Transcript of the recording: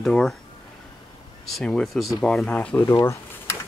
Door, same width as the bottom half of the door.